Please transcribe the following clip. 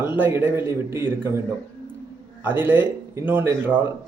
நல்ல இடைவெளி விட்டு இருக்க வேண்டும். அதிலே இன்னொன்று என்றால்.